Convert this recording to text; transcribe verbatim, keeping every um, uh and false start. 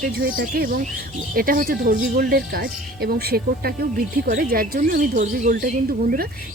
হয়ে থাকে এবং এটা হচ্ছে ধর্বি গোল্ডের কাজ এবং শেকড়টাকেও বৃদ্ধি করে, যার জন্য আমি ধর্বি গোল্ডটা কিন্তু বন্ধুরা।